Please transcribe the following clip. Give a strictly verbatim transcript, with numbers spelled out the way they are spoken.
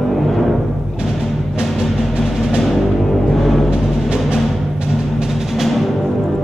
(no speech)